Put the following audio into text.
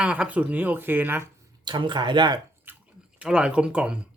ครับสูตรนี้โอเคนะทำขายได้ อร่อยกลมกล่อม